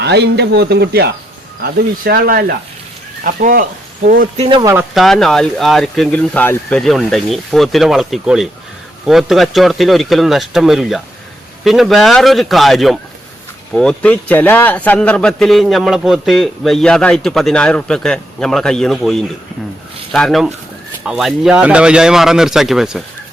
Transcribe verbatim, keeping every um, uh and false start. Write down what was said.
ആ ഇന്റെ പോത്തും കുട്ടിയാ, അത് വിഷയമല്ല. അപ്പോ പോത്തിനെ വളർത്താൻ ആൽ- ആർക്കെങ്കിലും താല്പര്യം ഉണ്ടെങ്കിൽ പോത്തിനെ വളർത്തിക്കോളി. പോത്ത് കച്ചവടത്തിൽ ഒരിക്കലും നഷ്ടം വരില്ല. പിന്നെ വേറൊരു കാര്യം, പോത്ത് ചില സന്ദർഭത്തിൽ നമ്മളെ പോത്ത് വയ്യാതായിട്ട് പതിനായിരം ഉറുപ്പ്യൊക്കെ നമ്മളെ കയ്യിൽ നിന്ന് പോയിട്ടുണ്ട്. കാരണം വല്ലാതെ എന്താ വയ്യായി മാറാൻ നിർച്ചാക്കി പൈസ.